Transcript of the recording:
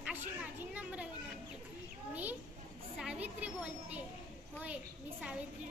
अशी माझी नम्र विनंती. मी सावित्री बोलते. होय, मी सावित्री.